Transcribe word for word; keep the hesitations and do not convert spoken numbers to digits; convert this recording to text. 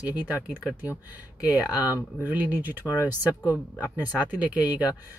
यही ताकीद करती हूँ कि really need you tomorrow. सबको अपने साथ ही लेके आइएगा।